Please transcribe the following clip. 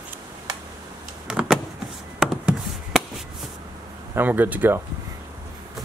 And we're good to go.